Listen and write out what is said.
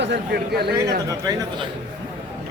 Selfie എടുക്കുക അല്ലെങ്കിൽ.